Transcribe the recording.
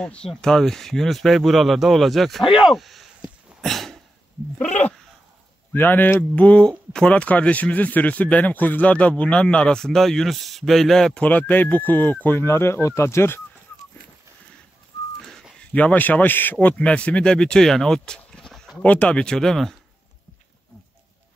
Tabii Yunus Bey buralarda olacak. Yani bu Polat kardeşimizin sürüsü, benim kuzular da bunların arasında. Yunus Bey ile Polat Bey bu koyunları otlatır. Yavaş yavaş ot mevsimi de bitiyor yani, ot da bitiyor değil mi?